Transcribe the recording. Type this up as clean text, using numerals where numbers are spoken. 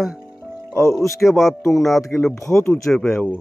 और उसके बाद तुंगनाथ के लिए बहुत ऊंचे पे है वो।